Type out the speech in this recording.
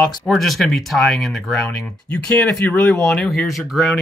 We're just going to be tying in the grounding. You can if you really want to. Here's your grounding.